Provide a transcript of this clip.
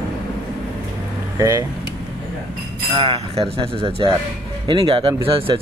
Oke. Nah, garisnya sejajar. Ini nggak akan bisa sejajar.